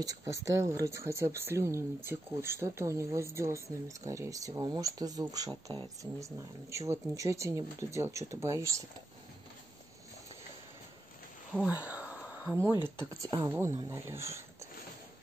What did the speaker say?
Поставила, вроде хотя бы слюни не текут. Что-то у него с деснами, скорее всего. А может, и зуб шатается, не знаю. Ничего, ничего я тебе не буду делать, что ты боишься-то? Ой, а Молли-то где? А, вон она лежит.